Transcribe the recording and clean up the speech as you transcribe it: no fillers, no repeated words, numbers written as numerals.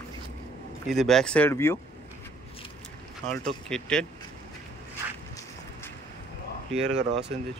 ఇది back side view. Alto K10 క్లియర్గా రాసింది.